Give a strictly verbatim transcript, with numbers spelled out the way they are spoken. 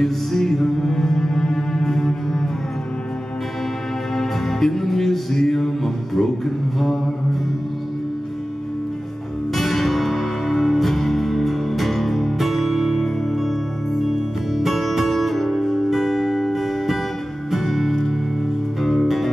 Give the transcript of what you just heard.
Museum, in the museum of broken hearts.